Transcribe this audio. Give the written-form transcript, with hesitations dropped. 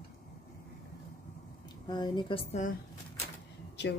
اینی که استه.